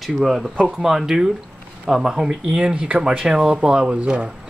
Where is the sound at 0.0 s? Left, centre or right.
Centre.